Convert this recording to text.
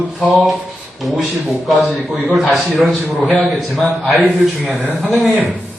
부터 55까지 있고 이걸 다시 이런 식으로 해야겠지만 아이들 중에는 선생님.